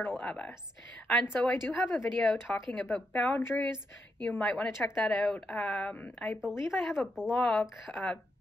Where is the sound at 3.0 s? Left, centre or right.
Centre.